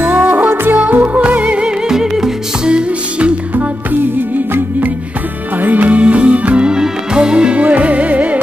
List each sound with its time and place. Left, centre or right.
0.0 s music: right
1.9 s music: centre
3.5 s music: right